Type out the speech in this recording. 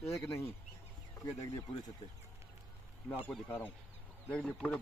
एक नहीं, ये देख लीजिए पूरे छत्ते, मैं आपको दिखा रहा हूँ, देख लीजिए पूरे।